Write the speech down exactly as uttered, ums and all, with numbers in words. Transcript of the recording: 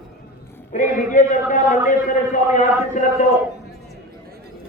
శ్రీ విజయదుర్గ మల్లేశ్వర స్వామి ఆశీస్సులతో.